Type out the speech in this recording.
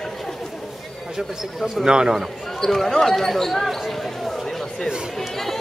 Ah, yo pensé que No, no, no. Pero ganó Atlanta hoy.